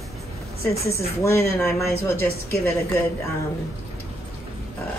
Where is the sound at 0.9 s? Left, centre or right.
Centre.